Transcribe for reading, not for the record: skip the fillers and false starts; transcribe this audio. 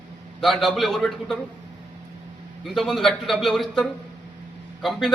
దాని డబ్బులు ఎవరు పెట్టుకుంటారు? ఇంతకుముందు కట్టి డబ్బులు ఎవరు ఇస్తారు? కంపెనీ.